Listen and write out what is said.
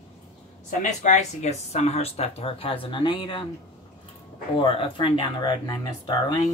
So Miss Gracie gives some of her stuff to her cousin Anita, or a friend down the road named Miss Darlene.